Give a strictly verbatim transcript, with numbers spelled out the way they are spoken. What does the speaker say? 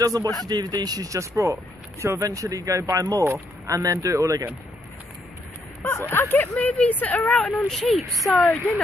Doesn't watch the D V D she's just brought. She'll eventually go buy more and then do it all again. But I get movies that are out and on cheap, so, you know.